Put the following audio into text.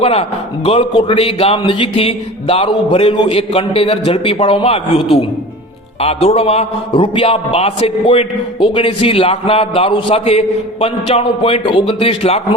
તાલુકાના ગળકોટડી ગામ નજીકથી દારૂ ભરેલું એક કન્ટેનર ઝડપી પાડવામાં આવ્યું હતું. આ દરોડામાં રૂપિયા 62.79 લાખના દારૂ સાથે 95.29 લાખનો.